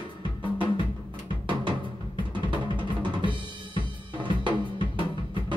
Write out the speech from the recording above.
(no speech)